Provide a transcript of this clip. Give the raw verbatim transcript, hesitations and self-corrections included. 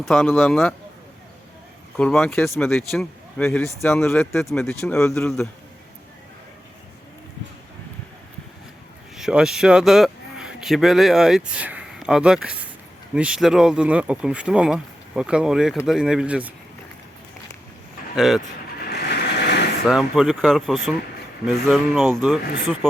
Tanrılarına kurban kesmediği için ve Hristiyanlığı reddetmediği için öldürüldü. Şu aşağıda Kibele'ye ait adak nişleri olduğunu okumuştum ama bakalım oraya kadar inebileceğiz. Evet. San Polikarpos'un mezarının olduğu Yusuf.